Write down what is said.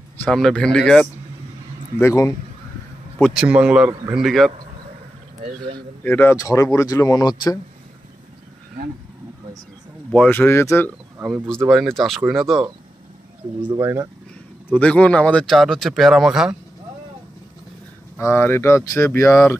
সামনে ভেন্ডি ক্ষেত, দেখুন পশ্চিমবাংলার ভেন্ডি ক্ষেত। এটা ঝড়ে পড়েছিল মনে হচ্ছে, বয়স হয়ে গেছে, আমি বুঝতে পারিনি, চাষ করি না তো বুঝতে পারি না। তো দেখুন আমাদের চাট হচ্ছে পেয়ারা মাখা, আর এটা হচ্ছে বিহার।